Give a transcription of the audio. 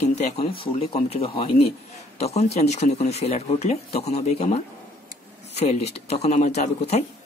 কিন্তু এখনো fully completed হয়নি। তখন ট্রানজিশনে কোনো ফেলার ঘটলে তখন হবে কি আমার ফেল্ড, তখন আমার যাবে কোথায়?